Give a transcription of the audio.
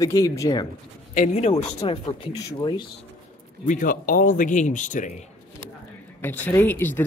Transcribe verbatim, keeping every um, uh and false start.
The Game Jam. And you know it's time for Pink Shoelace. We got all the games today. And today is the